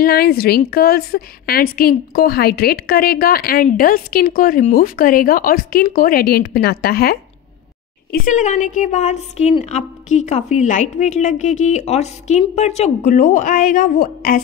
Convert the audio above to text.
Lines, wrinkles and skin को hydrate करेगा and dull skin को रिमूव करेगा और स्किन को रेडिएंट बनाता है। इसे लगाने के बाद स्किन आपकी काफ़ी लाइट वेट लगेगी और स्किन पर जो ग्लो आएगा वो।